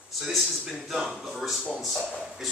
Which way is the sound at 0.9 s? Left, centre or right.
Centre.